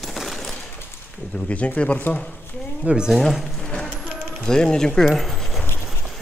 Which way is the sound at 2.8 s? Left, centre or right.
Centre.